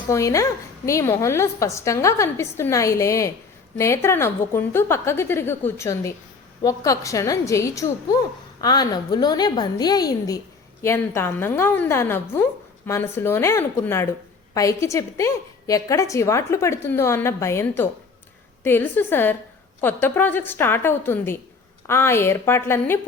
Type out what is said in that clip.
పోయినా నీ మొహంలో స్పష్టంగా కనిపిస్తున్నాయిలే. నేత్ర నవ్వుకుంటూ పక్కకి తిరిగి కూర్చొంది. ఒక్క క్షణం జై చూపు ఆ నవ్వులోనే బందీ అయింది. ఎంత అందంగా ఉందా నవ్వు మనసులోనే అనుకున్నాడు. పైకి చెబితే ఎక్కడ చివాట్లు పెడుతుందో అన్న భయంతో. తెలుసు సార్, కొత్త ప్రాజెక్ట్ స్టార్ట్ అవుతుంది. ఆ ఏర్పాట్లన్నీ.